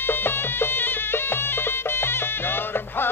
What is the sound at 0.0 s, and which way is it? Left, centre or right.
Music, left.